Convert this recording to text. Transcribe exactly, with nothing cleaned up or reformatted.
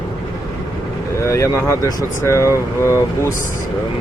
Е, Я нагадую, що це в бус.